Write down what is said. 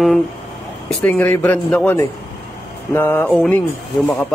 Stingray brand na kwan eh. Na awning, yung makapal.